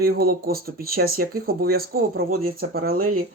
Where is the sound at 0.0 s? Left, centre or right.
Right.